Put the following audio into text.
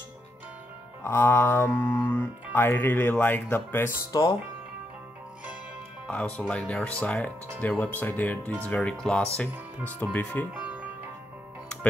I really like the pesto. I also like their site, their website. It's very classy. Pesto Beefy.